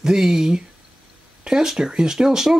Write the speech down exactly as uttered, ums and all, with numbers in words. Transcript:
The tester is still so